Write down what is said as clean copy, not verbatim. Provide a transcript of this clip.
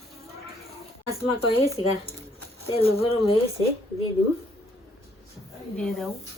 মাছ মাখা হয়ে গেছে গা, তেল গরম হয়ে গেছে, দিয়ে দিব। দিয়ে দাও।